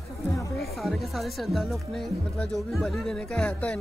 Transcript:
यहाँ पे सारे के सारे श्रद्धालु अपने मतलब जो भी बलि देने का रहता है।